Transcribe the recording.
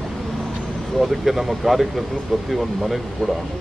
So ಅದಕ್ಕೆ ನಮ್ಮ ಕಾರ್ಯಕರ್ತರು ಪ್ರತಿಯೊಂದು ಮನೆಗೂ ಕೂಡ.